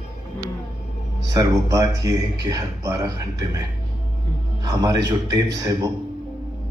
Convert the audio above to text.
Sir वो बात ये है कि हर 12 घंटे में हमारे जो टेप्स है वो।